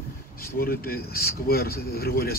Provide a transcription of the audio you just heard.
Створити сквер Григорія.